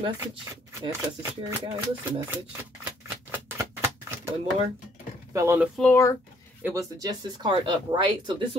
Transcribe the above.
Message, Ancestor Spirit Guide, what's the message? One more. Fell on the floor. It was the Justice card upright. So this